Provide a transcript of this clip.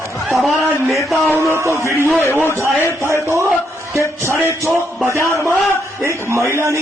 તમારા નેતાઓનો તો વિડીયો એવો જાહેર થયો હતો કે છડે ચોક બજારમાં એક મહિલાની.